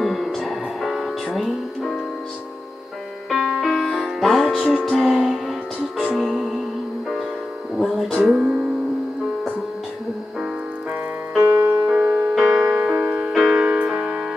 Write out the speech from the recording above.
Dreams that you dare to dream will do come true.